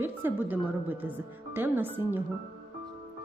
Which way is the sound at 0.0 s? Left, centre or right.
Centre.